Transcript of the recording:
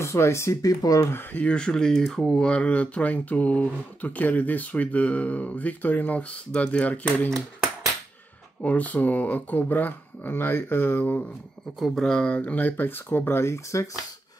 So I see people usually who are trying to carry this with the Victorinox, that they are carrying also a Cobra, a Cobra Knipex Cobra XX.